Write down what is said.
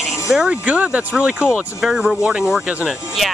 Very good. That's really cool. It's very rewarding work, isn't it? Yeah.